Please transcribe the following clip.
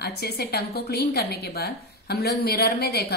अच्छे से टंग को क्लीन करने के बाद हम लोग मिरर में देखा।